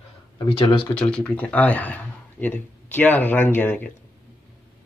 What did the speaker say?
अभी चलो इसको चल के पीते हैं। आए हाय, ये देखो क्या रंग है, मैं कहता हूँ।